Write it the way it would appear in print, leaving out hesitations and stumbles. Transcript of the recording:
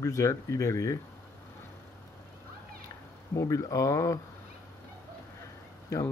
Güzel, ileri. Mobil ağ.